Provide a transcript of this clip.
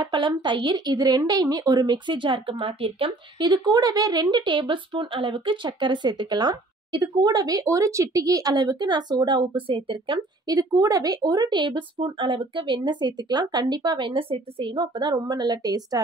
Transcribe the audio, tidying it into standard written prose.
பழம், தயிர் இது ரெண்டையுமே ஒரு மிக்சி ஜாருக்கு மாற்றிருக்கேன். இது கூடவே 2 டேபிள் ஸ்பூன் அளவுக்கு சர்க்கரை சேர்த்துக்கலாம். இது கூடவே ஒரு சிட்டிகை அளவுக்கு நான் சோடா உப்பு சேர்த்திருக்கேன். இது கூடவே 1 டேபிள் ஸ்பூன் அளவுக்கு வெண்ணெய் சேர்த்துக்கலாம். கண்டிப்பாக வெண்ணெய் சேர்த்து செய்யணும், அப்போதான் ரொம்ப நல்லா டேஸ்ட்டாக.